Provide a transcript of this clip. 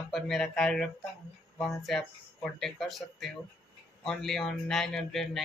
पर मेरा कार्ड रखता हूँ, वहाँ से आप कांटेक्ट कर सकते हो। Only on 900।